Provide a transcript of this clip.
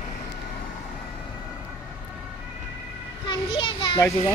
Von dir da. Leise sein.